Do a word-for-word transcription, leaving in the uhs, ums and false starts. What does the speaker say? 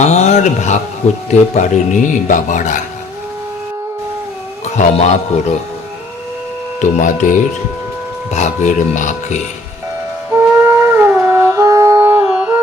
আর ভাগ করতে পারেনি বাবারা, ক্ষমা করো তোমাদের ভাগের মাকে।